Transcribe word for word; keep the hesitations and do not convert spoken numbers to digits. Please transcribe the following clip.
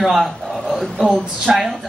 Old child.